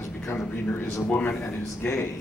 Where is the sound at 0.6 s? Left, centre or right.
Left.